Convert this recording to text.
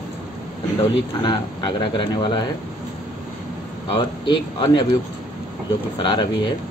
चंदौली थाना आगरा का रहने वाला है और एक अन्य अभियुक्त जो कि फरार अभी है।